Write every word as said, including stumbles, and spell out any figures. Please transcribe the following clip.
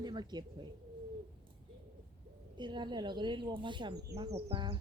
ได้มาเก็บเลย ที่ร้านแล้วเราก็ได้รวมมาซ้ำมาเขาป่า